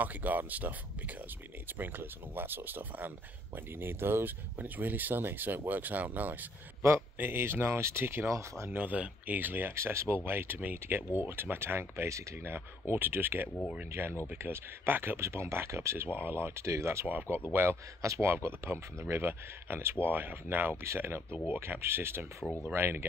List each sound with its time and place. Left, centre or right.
0.0 s speech: right
7.2 s speech: right
8.3 s speech: right
8.7 s speech: right
9.8 s speech: right
10.8 s speech: right
15.1 s speech: right
16.1 s speech: right
16.6 s speech: right
17.5 s speech: right
20.1 s speech: right